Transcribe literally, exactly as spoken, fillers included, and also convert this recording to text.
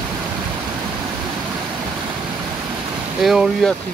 Et on lui attribue.